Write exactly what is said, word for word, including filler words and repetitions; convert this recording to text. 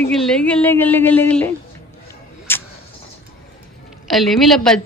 गिले गिले गिले गिले गिले। अले मेरा।